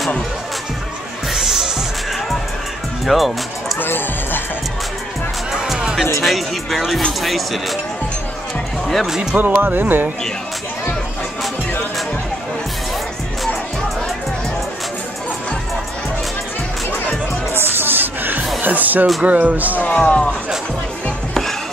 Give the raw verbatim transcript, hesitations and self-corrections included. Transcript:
Yum. And ta- he barely even tasted it. Yeah, but he put a lot in there. Yeah. That's so gross. Oh.